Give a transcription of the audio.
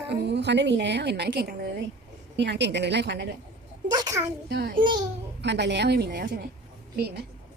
โอ้ควันไม่มีแล้วเห็นไหมเก่งจังเลยนี่อางเก่งจังเลยไล่ควันได้ด้วย ได้ค่ะ ใช่ นี่ ควันไปแล้วไม่มีแล้วใช่ไหมมีอีกไหม?